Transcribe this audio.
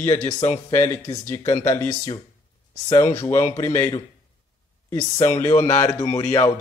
Dia de São Félix de Cantalício, São João I e São Leonardo Murialdo.